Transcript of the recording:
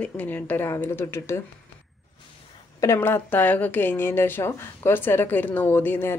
ഇങ്ങനെയാണ് കേട്ടോ രാവിലെ തൊട്ടിട്ട്. അപ്പം നമ്മൾ അത്താഴമൊക്കെ കഴിഞ്ഞതിന് ശേഷം കുറച്ച് നേരമൊക്കെ ഇരുന്ന് ഓതി നേരെ.